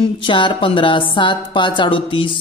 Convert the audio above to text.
4 15, 7 5 38.